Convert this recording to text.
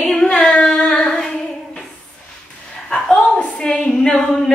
Nice. I always say no.